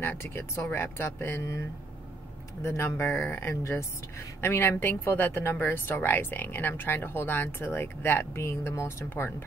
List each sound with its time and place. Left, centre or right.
0.0 s speech: left
2.6 s speech: left